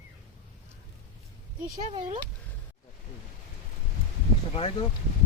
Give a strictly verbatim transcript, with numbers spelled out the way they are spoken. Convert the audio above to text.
কি সাপ এগুলো? বাড়াই তো।